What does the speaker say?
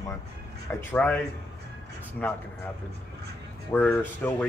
Month. I tried, it's not gonna happen. We're still waiting.